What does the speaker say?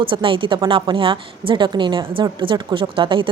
पोचत नाही तिथं पण आपण ह्या झटकणीने झटकू शकतो. आता इथं.